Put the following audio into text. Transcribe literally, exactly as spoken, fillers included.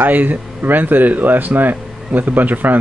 I rented it last night with a bunch of friends.